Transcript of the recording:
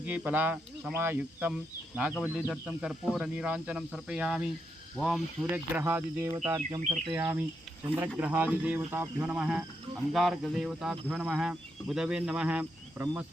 ಫಲ ಸಮಾಯುಕ್ತಂ ನಾಗವಲ್ಲಿದರ್ಥಂ ಕರ್ಪೂರ ನೀರಾಂಜನಂ ಸರ್ಪಯಾಮಿ. ಓಂ ಸೂರ್ಯಗ್ರಹಾದಿದೇವತಾರ್ಘ್ಯಂ ಸರ್ಪಯಾಮಿ. ಚಂದ್ರಗ್ರಹಾದಿದೇವತಾಭ್ಯೋ ನಮಃ. ಅಂಗಾರಕದೇವತಾಭ್ಯೋ ನಮಃ. ಬುಧವೇ ನಮಃ. ಬ್ರಹ್ಮ.